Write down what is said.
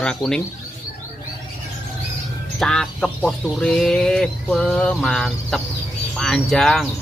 Warna kuning. Cakep posture, mantep, panjang.